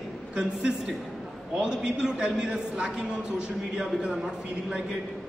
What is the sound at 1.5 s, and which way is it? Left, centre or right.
A man's voice, centre.